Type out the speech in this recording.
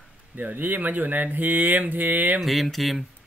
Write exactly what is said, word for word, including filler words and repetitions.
เดี๋ยวดิมันอยู่ในทีมทีม ทีมทีม